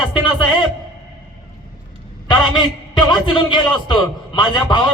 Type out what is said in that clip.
असते ना साहेब, तर आम्ही तेव्हाच तिथून गेलो असतो. माझ्या भावा.